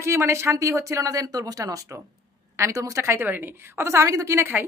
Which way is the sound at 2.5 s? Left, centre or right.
Right.